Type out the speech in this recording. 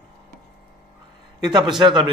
Esta pecera también.